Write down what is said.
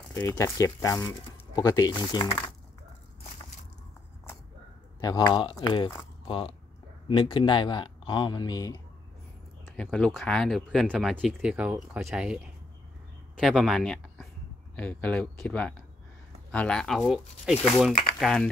หรือจัดเก็บตามปกติจริงๆ แต่พอนึกขึ้นได้ว่าอ๋อมันมี เรียกว่าลูกค้าหรือเพื่อนสมาชิกที่เขาใช้ แค่ประมาณเนี้ย ก็เลยคิดว่า เอาละเอาไอ้กระบวนการ